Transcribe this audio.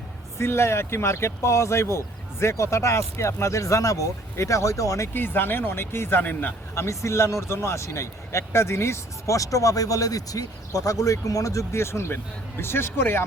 চিল্লায় কি মার্কেট পাওয়া যাইব? যে কথাটা আজকে আপনাদের জানাবো, এটা হয়তো অনেকেই জানেন, অনেকেই জানেন না। আমি চিল্লানোর জন্য আসি নাই। একটা জিনিস স্পষ্টভাবে বলে দিচ্ছি, কথাগুলো একটু মনোযোগ দিয়ে শুনবেন। বিশেষ করে।